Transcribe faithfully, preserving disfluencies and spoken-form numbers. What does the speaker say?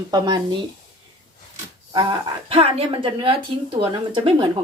ประมาณนี้ อ่าผ้าเนี้ยมันจะเนื้อทิ้งตัวนะมันจะไม่เหมือนของ